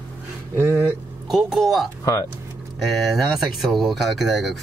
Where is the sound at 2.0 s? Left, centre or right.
Left.